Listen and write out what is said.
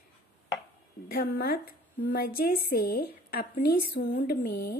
धमक मजे से अपनी सूंड में।